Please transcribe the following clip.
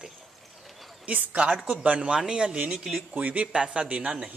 इस कार्ड को बनवाने या लेने के लिए कोई भी पैसा देना नहीं।